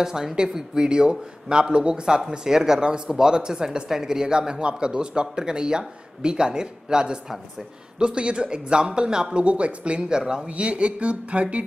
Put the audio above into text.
Scientific video मैं आप लोगों के साथ में शेयर कर रहा हूं, इसको बहुत अच्छे से अंडरस्टैंड करिएगा। मैं हूं आपका दोस्त डॉक्टर कन्हैया, बीकानेर राजस्थान से। दोस्तों ये जो एग्जाम्पल मैं आप लोगों को एक्सप्लेन कर रहा हूं ये एक 32